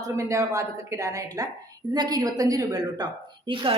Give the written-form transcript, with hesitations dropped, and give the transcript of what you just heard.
ബാത്റൂമിന്റെ വാതിൽക്കൊക്കെ ഇടാനായിട്ടുള്ള ഇതിനൊക്കെ 25 രൂപയുള്ളൂ കേട്ടോ. ഈ.